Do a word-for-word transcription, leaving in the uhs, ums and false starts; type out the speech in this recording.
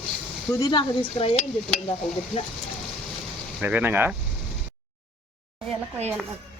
పుదీనాకు తీసుకురాయే అని చెప్పిన ఇందాక చెప్పిన. అయిపోయినాగా. కొయ్యాల.